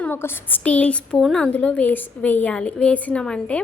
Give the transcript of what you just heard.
ఒక steel spoon అందులో వేయాలి. వేసినామంటే.